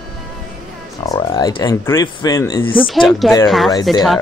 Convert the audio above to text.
Alright, and Griffin is stuck there, right there.